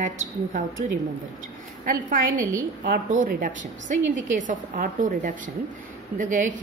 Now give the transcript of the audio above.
That you have to remember it. And finally, autoreduction. So in the case of autoreduction, the